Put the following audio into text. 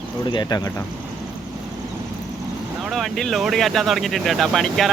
Load കയറ്റാം കേട്ടോ. നമ്മുടെ വണ്ടിയിൽ ലോഡ് കയറ്റാൻ തുടങ്ങിയിട്ടുണ്ട് കേട്ടോ. പണിക്കാർ.